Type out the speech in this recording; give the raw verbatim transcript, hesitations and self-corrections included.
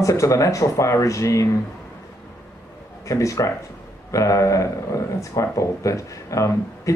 Concept of the natural fire regime can be scrapped. Uh, it's quite bold, but um, people.